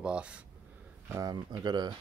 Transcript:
Bath. I've got a